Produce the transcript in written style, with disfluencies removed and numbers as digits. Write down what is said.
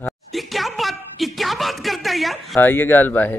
ये क्या बात करता है यार. ها، اها ڳالهه به آهي.